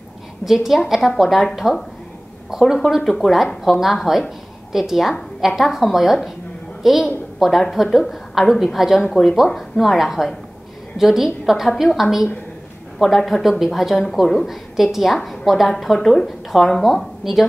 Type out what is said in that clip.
যেতিয়া এটা পদাৰ্থক সৰু সৰু টুকুৰাত ভঙা হয়, তেতিয়া এটা সময়ত এই পদাৰ্থটোক আৰু বিভাজন কৰিব নোৱাৰা হয়। যদি তথাপিও আমি পদাৰ্থটোক বিভাজন কৰোঁ, তেতিয়া পদাৰ্থটোৰ ধৰ্ম।